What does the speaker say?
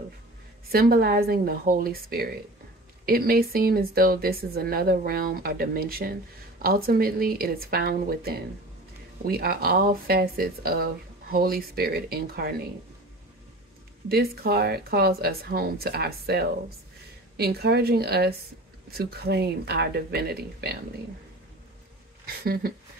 Symbolizing the Holy Spirit. It may seem as though this is another realm or dimension. Ultimately, it is found within. We are all facets of Holy Spirit incarnate. This card calls us home to ourselves, encouraging us to claim our divinity, family.